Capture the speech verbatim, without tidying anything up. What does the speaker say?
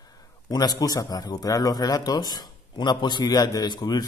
Una excusa para recuperar los relatos, una posibilidad de descubrir.